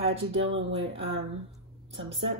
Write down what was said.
Had you dealing with some setbacks.